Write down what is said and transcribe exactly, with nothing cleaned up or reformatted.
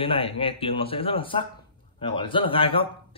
Thế này nghe tiếng nó sẽ rất là sắc, gọi là rất là gai góc.